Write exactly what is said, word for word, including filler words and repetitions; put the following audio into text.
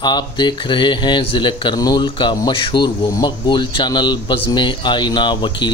आप देख रहे हैं ज़िले करनूल का मशहूर व मकबूल चैनल बज़्म आईना वकील।